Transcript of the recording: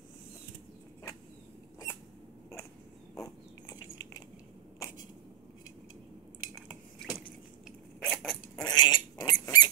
(no speech)